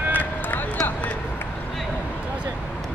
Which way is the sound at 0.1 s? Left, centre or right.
Left.